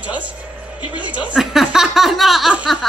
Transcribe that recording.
Does? He really does?